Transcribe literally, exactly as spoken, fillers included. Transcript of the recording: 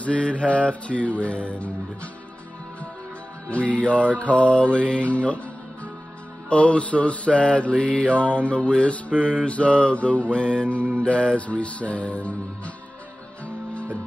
It have to end? We are calling, oh so sadly, on the whispers of the wind as we send.